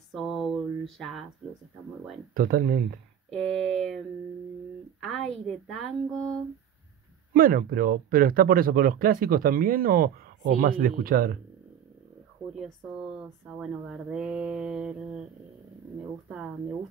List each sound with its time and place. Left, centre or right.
0.1 s a sound: centre
2.3 s speech: right
3.3 s speech: centre
5.0 s speech: centre
7.3 s speech: right
12.5 s speech: centre